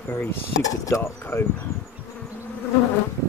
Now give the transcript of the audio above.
Very super dark comb.